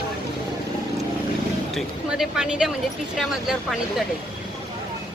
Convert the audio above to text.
ठीक. मध्ये पाणी द्या, म्हणजे तिसऱ्या मजल्यावर पाणी चढेल.